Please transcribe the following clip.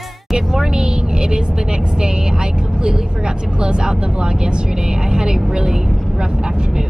Good morning. It is the next day. I completely forgot to close out the vlog yesterday. I had a really rough afternoon.